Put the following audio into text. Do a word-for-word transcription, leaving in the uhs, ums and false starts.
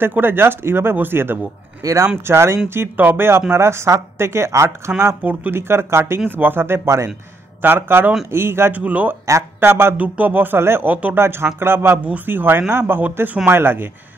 করে জাস্ট এইভাবে বসিয়ে দেবো। এরম চার ইঞ্চির টবে আপনারা সাত থেকে আটখানা পর্তুলিকার কাটিংস বসাতে পারেন। তার কারণ এই গাছগুলো একটা বা দুটো বসালে অতটা ঝাঁকড়া বা বুশি হয় না বা হতে সময় লাগে।